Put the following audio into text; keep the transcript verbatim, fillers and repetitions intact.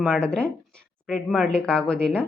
ಮಾಡಿದ್ರೆ ಸ್ಪ್ರೆಡ್ ಮಾಡಲಿಕ್ಕೆ ಆಗೋದಿಲ್ಲ.